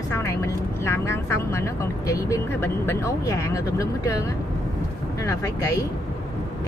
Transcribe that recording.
Sau này mình làm răng xong mà nó còn trị pin cái bệnh ố vàng rồi tùm lum hết trơn á, nên là phải kỹ.